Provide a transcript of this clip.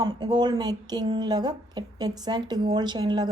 Gold making లాగా, exact gold chain లాగా.